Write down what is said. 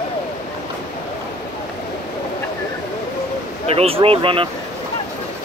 There goes Roadrunner.